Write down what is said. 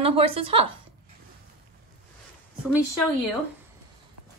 The horse's hoof. So let me show you.